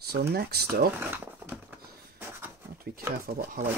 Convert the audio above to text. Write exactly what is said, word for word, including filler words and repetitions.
So next up, I have to be careful about how I